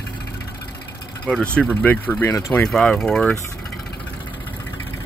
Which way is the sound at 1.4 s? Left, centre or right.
Centre.